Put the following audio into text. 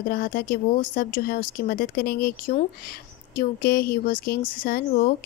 रहा था कि वो सब जो है उसकी मदद करेंगे। क्यों? क्योंकि he was king's son, वो।